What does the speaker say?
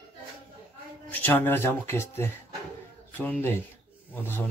Bıçağım biraz yamuk kesti. Sorun değil. O da sorun.